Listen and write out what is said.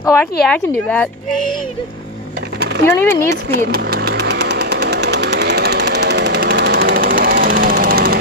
Oh, I can do that. Speed! You don't even need speed.